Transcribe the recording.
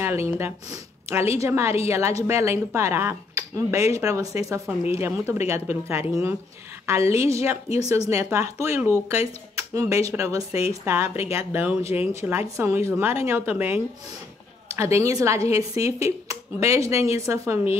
Linda. A Lídia Maria, lá de Belém do Pará. Um beijo pra você e sua família. Muito obrigada pelo carinho. A Lígia e os seus netos Arthur e Lucas. Um beijo pra vocês, tá? Obrigadão, gente. Lá de São Luís do Maranhão também. A Denise lá de Recife. Um beijo, Denise e sua família.